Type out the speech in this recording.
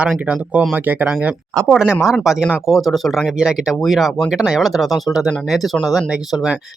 மாறன் கிட்ட வந்து கோவமாக கேட்குறாங்க. அப்போ உடனே மாறன் பார்த்தீங்கன்னா கோவத்தோட சொல்கிறாங்க வீரா கிட்ட, உயிரா உன்கிட்ட நான் எவ்வளோ தடவை தான் சொல்கிறது, நான் நேற்று சொன்னதான் இன்னைக்கு சொல்வேன்.